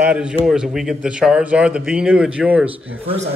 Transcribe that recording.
That is yours. If we get the Charizard, the Venu, it's yours. Yeah, first, I